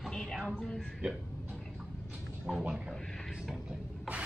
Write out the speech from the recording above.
8 ounces? Yep. Or 1 cup. Same thing.